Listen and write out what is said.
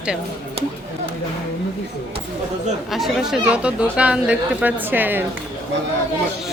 আশেপাশে যত দোকান দেখতে পাচ্ছেন।